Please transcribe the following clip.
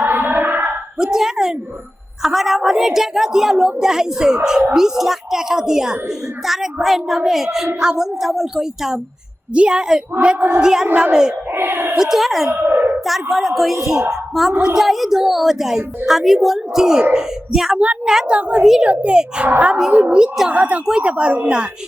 বুঝছেন? আবার আমাদের টাকা দিয়া লোভ দেখাইছে, 20 লাখ টাকা দিয়া। তারেক ভাইয়ের নামে আবল তাবল কইতাম, জিয়া বেগম জিয়ার নামে, বুঝছেন? তারপরে কইছি মা চাই দোয়া চাই। আমি বলছি যে আমার নেতা বিরুদ্ধে আমি মিথ্যা কথা কইতে পারব না।